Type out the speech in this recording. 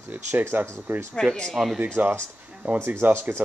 It shakes, axle grease drips onto the exhaust, and once the exhaust gets up